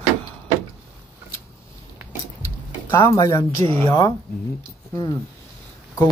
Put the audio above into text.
Cá mas yog ntsim os.